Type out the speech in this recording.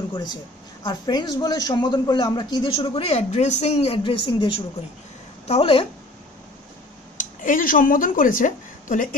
করেছে। আর ফ্রেন্ডস বলে সম্বোধন করলে আমরা কি দিয়ে শুরু করি? অ্যাড্রেসিং দিয়ে শুরু করি। তাহলে এই যে সম্বোধন করেছে, তাহলে।